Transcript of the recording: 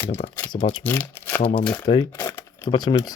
Dobra, zobaczmy, co mamy w tej. Zobaczymy,